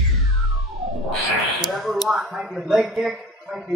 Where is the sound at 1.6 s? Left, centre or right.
Centre.